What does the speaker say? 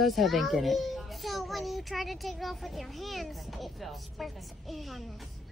Does have ink in it. So when you try to take it off with your hands, it spurts ink on this.